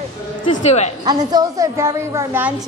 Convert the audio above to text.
Just do it. And it's also very romantic.